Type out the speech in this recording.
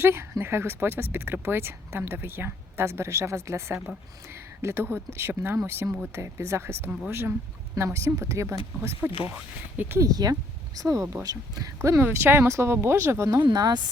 Нехай Господь вас підкріпить там, де ви є, та збереже вас для себе. Для того, щоб нам усім бути під захистом Божим, нам усім потрібен Господь Бог, який є Слово Боже. Коли ми вивчаємо Слово Боже, воно нас